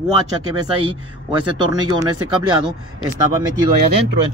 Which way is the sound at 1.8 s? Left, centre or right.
Centre.